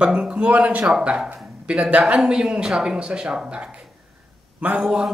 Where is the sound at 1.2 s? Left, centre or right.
Right.